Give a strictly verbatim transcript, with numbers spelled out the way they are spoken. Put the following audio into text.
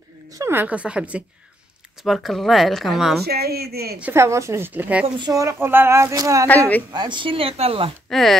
شنو مالك صاحبتي؟ تبارك الله عليك ماما. المشاهدين شوفها ماما شنو جبت لك هاك. لكم شورق والله العظيم. قلبي. هادشي اللي عطا الله. آه.